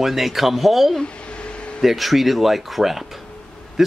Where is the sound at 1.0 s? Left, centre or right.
Left.